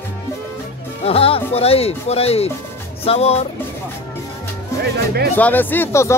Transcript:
Ajá, por ahí, por ahí. Sabor. Suavecito, suavecito.